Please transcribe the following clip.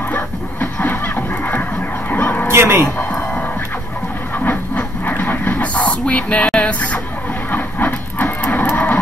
Gimme! Sweetness!